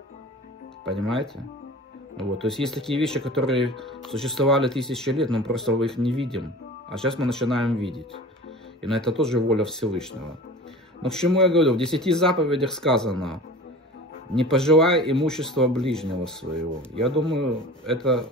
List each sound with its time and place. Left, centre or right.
0.8 s speech: centre
8.8 s speech: centre